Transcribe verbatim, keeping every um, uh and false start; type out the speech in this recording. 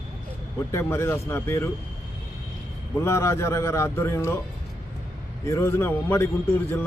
ఒట్టెం మరిదాస్ నా పేరు. బుల్లా రాజారావు గారి ఆధ్వర్యంలో ఈ రోజున ఉమ్మడి గుంటూరు జిల్లా.